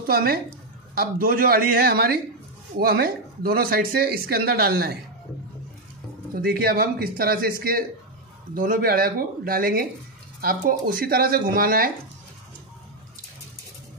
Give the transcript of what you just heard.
तो हमें अब दो जो अड़ी है हमारी वो हमें दोनों साइड से इसके अंदर डालना है। तो देखिए अब हम किस तरह से इसके दोनों भी अड़िया को डालेंगे। आपको उसी तरह से घुमाना है।